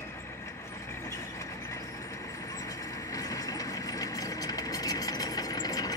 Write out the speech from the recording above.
(no speech)